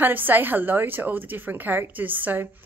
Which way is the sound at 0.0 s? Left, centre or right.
Right.